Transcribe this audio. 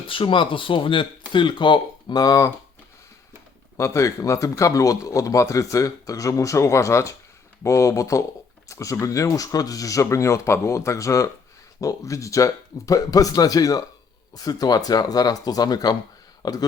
Trzyma dosłownie tylko na tym kablu od matrycy, także muszę uważać, bo to, żeby nie uszkodzić, żeby nie odpadło. Także, no widzicie, beznadziejna sytuacja. Zaraz to zamykam, a tylko